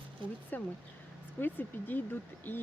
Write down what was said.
Спицями. Спиці підійдуть і.